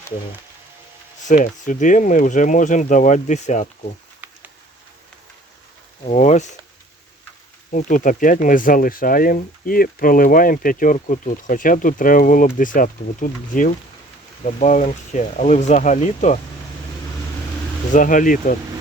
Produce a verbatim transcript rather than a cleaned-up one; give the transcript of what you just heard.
Все, сюди ми вже можемо давати десятку. Ось. Ну, тут опять ми залишаємо і проливаємо п'ятерку тут. Хоча тут треба було б десятку, бо тут бджіл додамо ще. Але взагалі-то, взагалі-то.